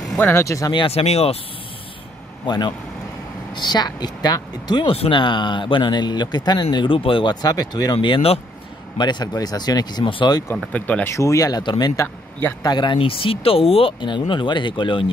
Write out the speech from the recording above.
Buenas noches, amigas y amigos. Bueno, ya está. Tuvimos una... Bueno, los que están en el grupo de WhatsApp estuvieron viendo varias actualizaciones que hicimos hoy con respecto a la lluvia, la tormenta y hasta granicito hubo en algunos lugares de Colonia.